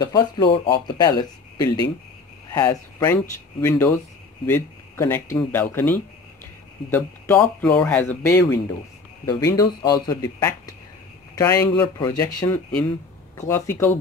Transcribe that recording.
The first floor of the palace building has French windows with connecting balcony. The top floor has a bay windows. The windows also depict triangular projection in classical.